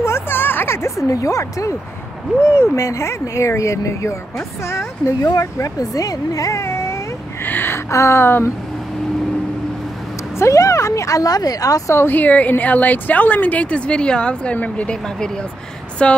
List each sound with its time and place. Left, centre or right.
0.0 s music: left
0.8 s speech: left
2.4 s a woman's voice: left
5.2 s speech: left
7.4 s a sound: left
7.9 s a woman's voice: left
10.4 s speech: left
11.9 s a woman's voice: left
12.2 s a woman's voice: left
16.0 s speech: centre